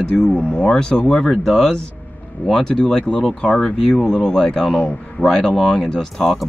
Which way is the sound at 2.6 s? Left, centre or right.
Centre.